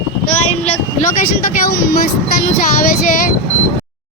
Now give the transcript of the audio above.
તો આ લોકેશન તો કેવું મસ્તનું છે આવે છે.